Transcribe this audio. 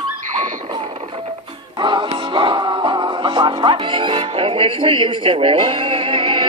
On which we used to rely.